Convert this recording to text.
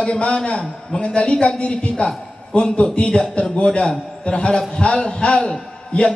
Bagaimana mengendalikan diri kita untuk tidak tergoda terhadap hal-hal yang